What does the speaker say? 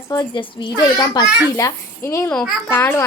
അപ്പോൾ just video എടുക്കാൻ പറ്റിയില്ല. ഇനി കാണുവാ.